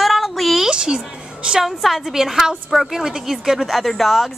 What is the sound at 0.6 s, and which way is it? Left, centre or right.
A woman's voice, centre.